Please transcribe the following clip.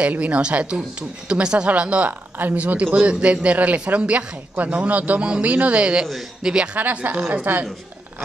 Del vino, o sea, tú me estás hablando al mismo tiempo de realizar un viaje. Cuando uno toma un vino, de viajar hasta.